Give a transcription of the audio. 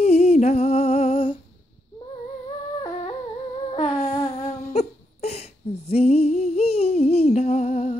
Mom. Zena.